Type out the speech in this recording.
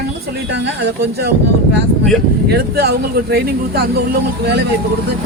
சொல்லிட்டாங்க. அதை கொஞ்சம் அவங்க ஒரு கிளாஸ் எடுத்து அவங்களுக்கு ஒரு ட்ரைனிங் கொடுத்து அங்க உள்ளவங்களுக்கு வேலை வாய்ப்பு கொடுத்து.